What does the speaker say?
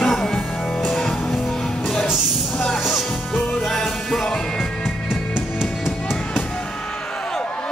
Let's splash good and proper.